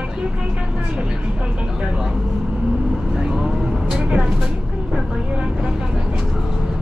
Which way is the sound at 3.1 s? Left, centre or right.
Centre.